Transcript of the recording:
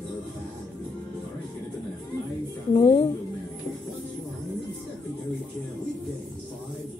No.